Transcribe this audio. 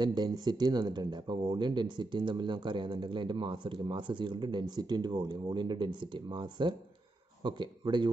Then density തന്നിട്ടുണ്ട്. അപ്പോൾ volume ഡെൻസിറ്റിയും തമ്മിൽ നമുക്കറിയാമെന്നുണ്ടെങ്കിൽ അതിന്റെ മാസ് എടുക്കും. Mass is equal to density into volume, volume into density, mass. Okay, ഇവിടെ.